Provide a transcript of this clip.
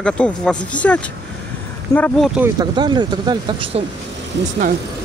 Готов вас взять на работу и так далее, и так далее. Так что, не знаю.